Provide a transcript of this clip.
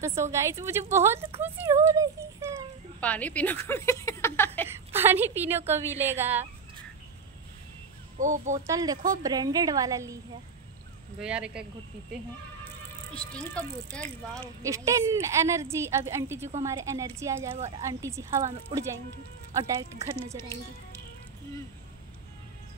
तो so guys मुझे बहुत खुशी हो रही है, पानी पीने को मिलेगा। पानी पीने को मिलेगा। वो बोतल देखो ब्रांडेड वाला ली है। दो यार एक एक घुट पीते हैं। स्टिंग का बोतल, वाह। Sting energy. अभी आंटी जी को हमारे एनर्जी आ जाएगा और आंटी जी हवा में उड़ जाएंगी और डायरेक्ट घर नजर आएंगी।